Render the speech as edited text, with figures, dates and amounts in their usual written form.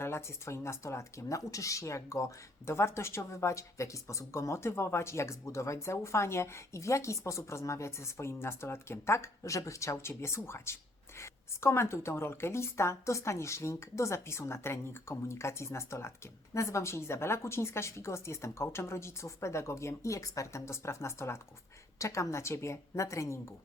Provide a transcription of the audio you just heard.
Relację z Twoim nastolatkiem. Nauczysz się, jak go dowartościowywać, w jaki sposób go motywować, jak zbudować zaufanie i w jaki sposób rozmawiać ze swoim nastolatkiem tak, żeby chciał Ciebie słuchać. Skomentuj tą rolkę lista, dostaniesz link do zapisu na trening komunikacji z nastolatkiem. Nazywam się Izabela Kucińska-Świgost, jestem coachem rodziców, pedagogiem i ekspertem do spraw nastolatków. Czekam na Ciebie na treningu.